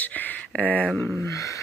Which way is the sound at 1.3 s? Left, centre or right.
Left.